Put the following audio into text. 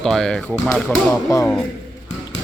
ต่อยครูมาศคนล่อเป้า